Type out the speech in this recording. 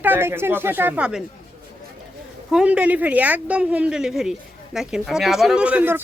দেখছেন সেটাই পাবেন। হোম ডেলিভারি, একদম হোম ডেলিভারি। দেখেন কত সুন্দর সুন্দর।